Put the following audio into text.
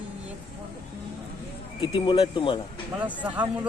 एक पोरगं. किती मुलं आहेत तुम्हाला? मला सहा मुलं.